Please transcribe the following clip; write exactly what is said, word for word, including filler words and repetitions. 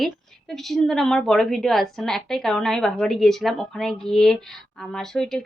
তো কিছুদিন ধরে আমার বড় ভিডিও আসছে না, একটাই কারণে আমি বাপের বাড়ি গিয়েছিলাম। ওখানে গিয়ে আমার শরীরটা।